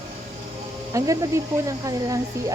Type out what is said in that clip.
Ang ganda din po ng kanilang CR.